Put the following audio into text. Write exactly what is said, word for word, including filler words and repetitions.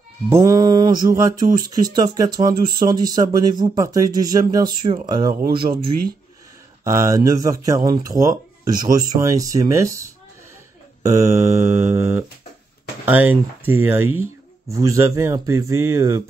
Bonjour à tous, Christophe quatre-vingt-douze cent dix, abonnez-vous, partagez des j'aime bien sûr. Alors aujourd'hui, à neuf heures quarante-trois, je reçois un S M S euh, A N T A I, vous avez un P V euh,